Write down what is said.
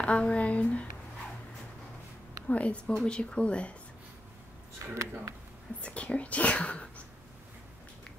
Our own, what would you call this? Security guard. A security guard.